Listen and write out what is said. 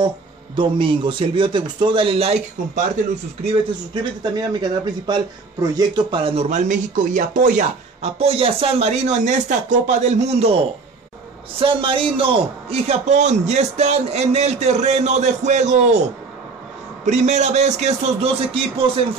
Domingo. Si el video te gustó, dale like, compártelo y suscríbete. Suscríbete también a mi canal principal, Proyecto Paranormal México, y apoya a San Marino en esta Copa del Mundo. San Marino y Japón ya están en el terreno de juego. Primera vez que estos dos equipos se enfrentan.